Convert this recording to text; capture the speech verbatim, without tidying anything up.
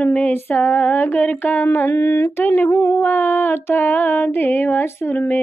में सागर का मंथन हुआ था, देवासुर में।